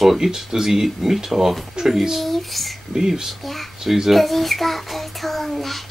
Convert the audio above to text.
Eat? Does he eat meat or trees? Leaves. Leaves. Yeah. So he's a. Because he's got a tall neck.